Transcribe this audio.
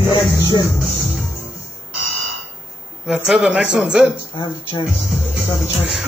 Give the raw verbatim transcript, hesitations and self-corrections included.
That's it. The next one's it. I have a chance. I have a chance.